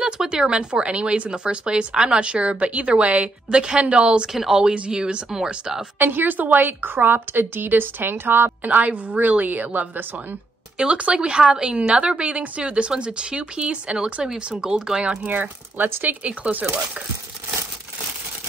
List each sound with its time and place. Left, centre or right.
0.0 s a woman's voice: centre
4.3 s speech: centre
5.9 s a woman's voice: right
8.6 s a woman's voice: right
10.8 s a woman's voice: right
15.2 s a woman's voice: right
16.3 s a woman's voice: right